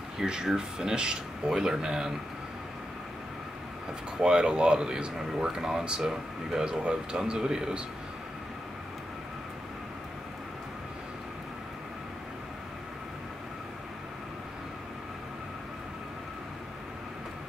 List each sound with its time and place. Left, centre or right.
0.2 s speech: centre
4.2 s speech: centre